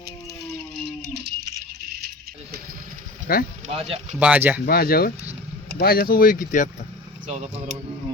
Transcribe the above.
काय? बाजा. बाजावर. बाजाचं वय किती आता? 14-15.